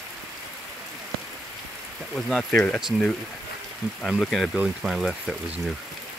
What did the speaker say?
That was not there. That's new. I'm looking at a building to my left that was new.